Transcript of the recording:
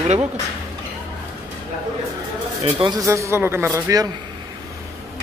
Cubrebocas. Entonces eso es a lo que me refiero.